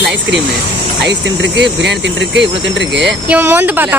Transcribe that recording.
Ice cream, ice தின்றுருக்கு, biryani தின்றுருக்கு, இவ்வளவு தின்றுருக்கு. இவன் மோந்து பார்த்தான்.